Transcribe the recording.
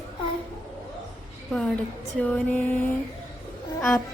പടച്ചോനെ.